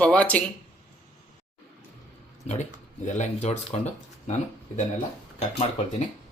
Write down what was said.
For watching. ನೋಡಿ, ಇದೆಲ್ಲ ಹಿಂಗೆ ಜೋಡಿಸ್ಕೊಂಡು ನಾನು ಇದನ್ನೆಲ್ಲ ಕಟ್ ಮಾಡ್ಕೊಳ್ತೀನಿ.